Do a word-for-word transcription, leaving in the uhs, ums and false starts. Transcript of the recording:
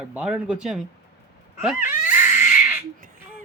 বারণ করছি আমি, হ্যাঁ।